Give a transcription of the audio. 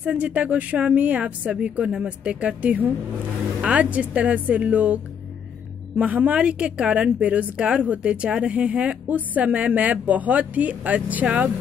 संजीता गोस्वामी आप सभी को नमस्ते करती हूँ। आज जिस तरह से लोग महामारी के कारण बेरोजगार होते जा रहे हैं, उस समय मैं बहुत ही अच्छा